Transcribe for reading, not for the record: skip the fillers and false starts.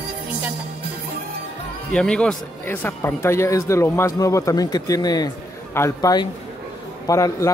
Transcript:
Me encanta. Y amigos, esa pantalla es de lo más nuevo también que tiene Alpine para la